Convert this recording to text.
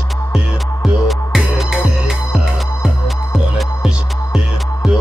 (no speech)